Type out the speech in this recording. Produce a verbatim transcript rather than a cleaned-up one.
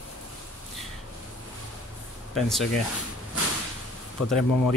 Penso che potremmo morire.